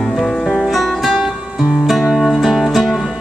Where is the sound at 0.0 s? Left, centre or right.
Centre.